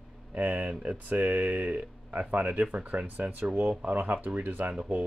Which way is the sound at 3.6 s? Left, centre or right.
Right.